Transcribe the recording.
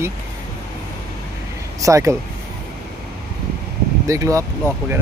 Cycle देख लो आप, lock वगैरह।